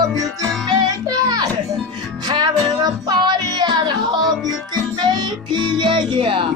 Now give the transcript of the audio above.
You can make it. Having a party and I hope you can make it, yeah, yeah.